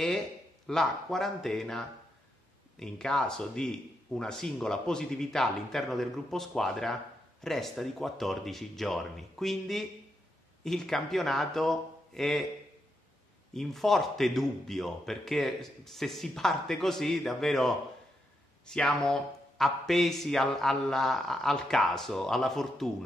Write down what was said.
E la quarantena, in caso di una singola positività all'interno del gruppo squadra, resta di 14 giorni. Quindi il campionato è in forte dubbio, perché se si parte così davvero siamo appesi al caso, alla fortuna.